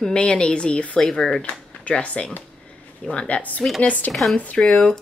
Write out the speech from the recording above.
Mayonnaise flavored dressing. You want that sweetness to come through.